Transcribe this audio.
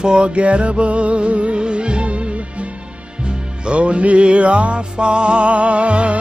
Forgettable, though near or far.